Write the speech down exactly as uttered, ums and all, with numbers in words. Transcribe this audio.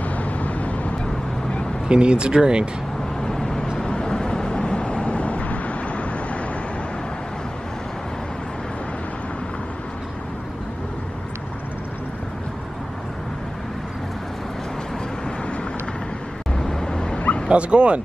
He needs a drink. How's it going?